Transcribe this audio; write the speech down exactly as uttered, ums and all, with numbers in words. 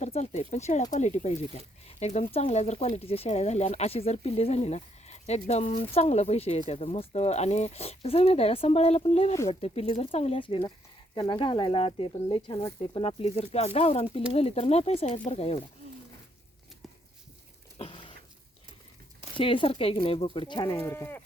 तर चालतंय, पण शेळ्या क्वालिटी पाहिजे त्या. एकदम चांगल्या जर क्वालिटीच्या शेळ्या झाल्या आणि अशी जर पिल्ले झाली ना, एकदम चांगलं पैसे येतात मस्त. आणि कसं माहिती आहे का, सांभाळायला पण लय भारी वाटते. पिल्ले जर चांगली असली ना, त्यांना घालायला ते पण लय छान वाटते. पण आपली जर गा- गावरान पिल्ली झाली तर नाही पैसा येत बरं का एवढा. शेळीसारखं आहे की नाही बोकड, छान आहे बरं का.